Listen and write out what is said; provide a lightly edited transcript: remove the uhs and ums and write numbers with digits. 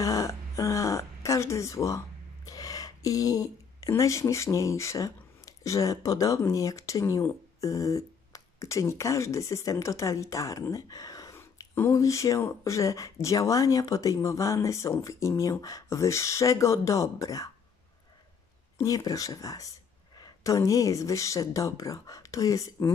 Na każde zło. I najśmieszniejsze, że podobnie jak czyni każdy system totalitarny, mówi się, że działania podejmowane są w imię wyższego dobra. Nie, proszę was, to nie jest wyższe dobro, to jest